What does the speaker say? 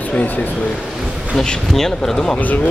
Пенсии свои. Значить, ні, не передумав.